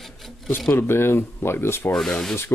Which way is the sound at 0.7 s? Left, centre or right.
Left.